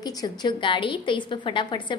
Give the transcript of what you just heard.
की छुक छुक गाड़ी, तो इस पर फटाफट से।